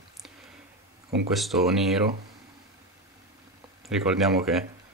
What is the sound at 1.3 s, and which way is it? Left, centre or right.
Speech, centre.